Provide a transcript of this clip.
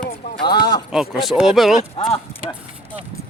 Oh, crossover, oh.